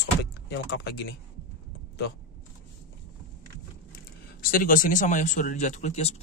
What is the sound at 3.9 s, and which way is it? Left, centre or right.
Speech, left.